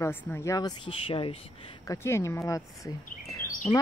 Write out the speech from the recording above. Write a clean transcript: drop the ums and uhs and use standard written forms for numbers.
Прекрасно, я восхищаюсь. Какие они молодцы. У нас